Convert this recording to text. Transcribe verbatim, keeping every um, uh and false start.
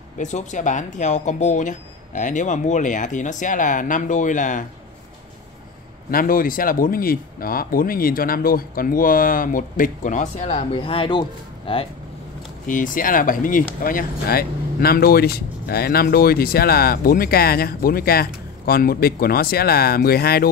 Bên shop sẽ bán theo combo nhá. Đấy, nếu mà mua lẻ thì nó sẽ là năm đôi là năm đôi thì sẽ là bốn mươi nghìn. Đó, bốn mươi nghìn cho năm đôi. Còn mua một bịch của nó sẽ là mười hai đôi. Đấy, thì sẽ là bảy mươi nghìn các bác nhá. Đấy, năm đôi đi. Đấy, năm đôi thì sẽ là bốn mươi k nhá, bốn mươi k. Còn một bịch của nó sẽ là mười hai đôi.